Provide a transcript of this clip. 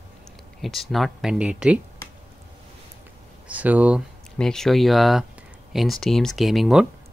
It's not mandatory. So make sure you are in Steam's gaming mode.